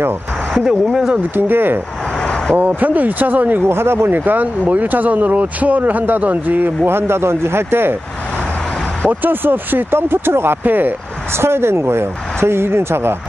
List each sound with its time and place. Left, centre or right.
0.6 s speech: centre
1.3 s speech: right
3.6 s speech: right
4.1 s speech: right
6.9 s speech: right
9.2 s speech: right
10.6 s speech: right
11.3 s speech: right